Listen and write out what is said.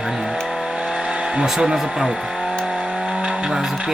Галімо. О, ще одна заправка. Да,